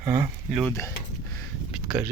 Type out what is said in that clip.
А, люди, підкажіть.